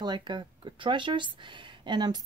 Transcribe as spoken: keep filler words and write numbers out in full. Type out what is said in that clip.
like uh, treasures, and I'm